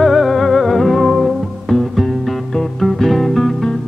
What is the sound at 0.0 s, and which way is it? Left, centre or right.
Music, centre.